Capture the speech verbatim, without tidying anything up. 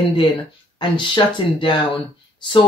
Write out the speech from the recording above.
Ending and shutting down. So.